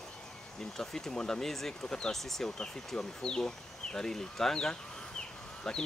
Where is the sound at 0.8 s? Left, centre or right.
Centre.